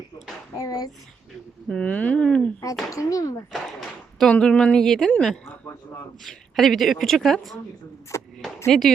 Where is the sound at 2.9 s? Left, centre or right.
Left.